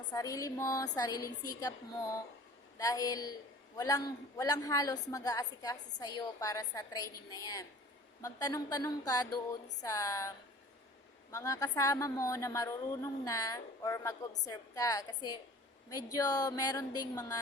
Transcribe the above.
Sarili mo, sariling sikap mo, dahil walang halos mag-aasikaso sa iyo para sa training na yan. Magtanong-tanong ka doon sa mga kasama mo na marurunong na or mag-observe ka kasi medyo meron ding mga